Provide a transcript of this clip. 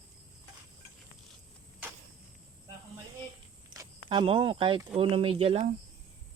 Bakang maliit. Amo, kahit uno media lang.